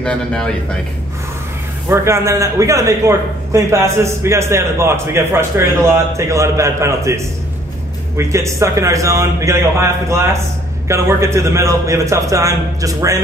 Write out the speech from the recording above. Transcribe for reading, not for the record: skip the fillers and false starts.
Then and now, you think? Work on that. We got to make more clean passes. We got to stay out of the box. We get frustrated a lot, take a lot of bad penalties. We get stuck in our zone. We got to go high off the glass. Got to work it through the middle. We have a tough time just ramming.